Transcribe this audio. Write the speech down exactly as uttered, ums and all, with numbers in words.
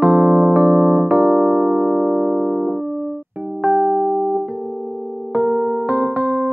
(no speech)